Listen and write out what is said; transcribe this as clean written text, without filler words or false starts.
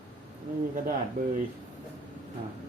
ไม่มีกระดาษเบย